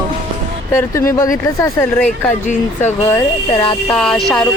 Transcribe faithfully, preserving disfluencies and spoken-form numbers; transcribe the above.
तर तुम्ही बघितलंच असेल रेखाजींचं घर. तर आता शाहरुख.